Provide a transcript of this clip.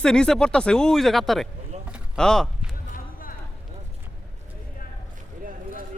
নিচে পড়তাছে ওই যে কাতারে। হ্যাঁ।